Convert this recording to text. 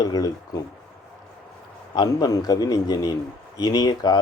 அன்பன் கவிநெஞ்சனின் இனிய.